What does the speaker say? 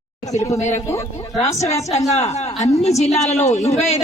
పిలుపు మేరకు రాష్ట్ర వ్యాప్తంగా అన్ని జిల్లాలలో 25.